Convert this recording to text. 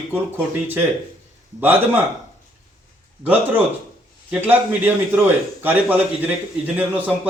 બિલકુલ ખોટી છે. બાદમાં ગત રોજ કેટલાક મીડિયા મિત્રોએ કાર્યપાલક ઇજનેરનો સંપર્ક.